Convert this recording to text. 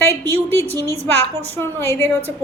তাই বিউটির জিনিস বা আকর্ষণ এদের হচ্ছে।